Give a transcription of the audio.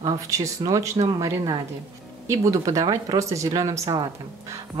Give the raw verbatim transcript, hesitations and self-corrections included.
в чесночном маринаде. И буду подавать просто зеленым салатом.